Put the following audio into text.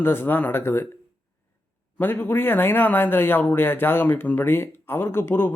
தசை தான் நடக்குது. மதிப்புக்குரிய நயினார் நாகேந்திர ஐயா அவர்களுடைய ஜாதக அமைப்பின்படி அவருக்கு பூர்வ